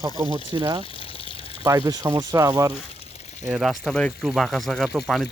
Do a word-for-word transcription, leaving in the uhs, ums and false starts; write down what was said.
সক্ষম হচ্ছি না, পাইপের সমস্যা, আবার রাস্তাটা একটু বাঁকা চাকা, তো পানি।